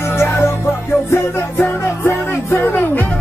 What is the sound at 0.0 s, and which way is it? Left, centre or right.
Music, left.